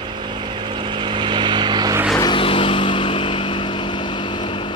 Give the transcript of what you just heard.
(no speech)